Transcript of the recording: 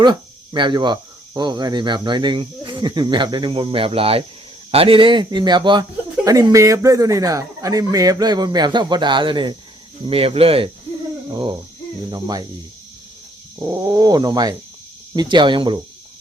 แมบอยู่บ่โอ้อันนี้แมบน้อยหนึง แมบน้อยหนึงบ่แมบหลาย อันนี้ดินี่แมบบ่อันนี้เมบเลยตัวนี้นะอันนี้เมบเลยบ่แมบธรรมดาตัวนี้เมบเลย โอ้มีหน่อไม้อีก โอ้หน่อไม้ มีแจ่วยังบ่ลูก?